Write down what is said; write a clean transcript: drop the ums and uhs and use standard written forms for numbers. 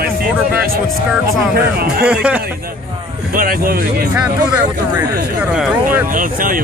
Quarterbacks with skirts on them. But I go to the game. Can't do that with the Raiders. You gotta throw it. I'll tell you.